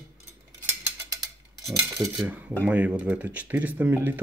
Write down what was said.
Вот, кстати, в моей вот в этой 400 мл.